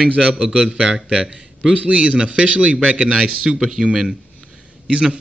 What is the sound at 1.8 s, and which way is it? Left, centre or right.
A man's voice, right.